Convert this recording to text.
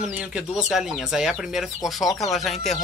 Ninho que duas galinhas. Aí a primeira ficou choque, ela já enterrou.